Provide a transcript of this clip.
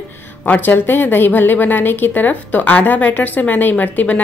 और चलते हैं दही भल्ले बनाने की तरफ। तो आधा बैटर से मैंने इमरती बना।